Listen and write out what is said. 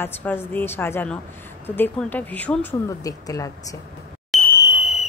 গাছ ফাছ দিয়ে সাজানো। তো দেখুন এটা ভীষণ সুন্দর দেখতে লাগছে।